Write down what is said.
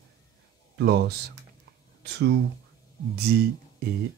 plus 2da.